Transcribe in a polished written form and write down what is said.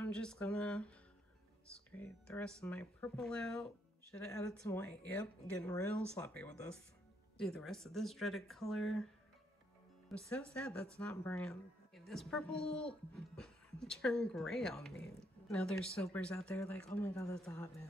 I'm just gonna scrape the rest of my purple out. Should have added some white. Yep, getting real sloppy with this. Do the rest of this dreaded color. I'm so sad that's not brand. This purple turned gray on me. Now there's soapers out there like, oh my God, that's a hot mess.